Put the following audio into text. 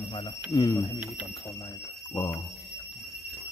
Nghal a, hemi hi control na. Aw.